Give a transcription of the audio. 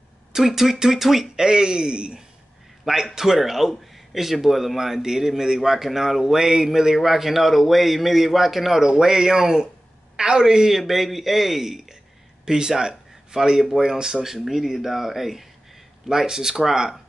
Tweet, tweet, tweet, tweet. Hey, like Twitter, oh. It's your boy Lamont Did It. Millie rocking all the way. Millie rocking all the way. Millie rocking all the way on out of here, baby. Hey, peace out. Follow your boy on social media, dog. Hey, like, subscribe.